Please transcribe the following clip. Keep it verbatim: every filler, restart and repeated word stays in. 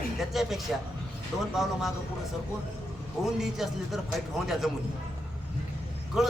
त्याच्यापेक्षा दोन पावलं मागं पुढं सरकून होऊन द्यायची असली तर फाईट होऊन द्या जमून. कळ.